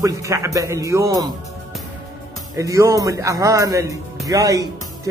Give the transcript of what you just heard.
الكعبة اليوم الأهانة الجاي.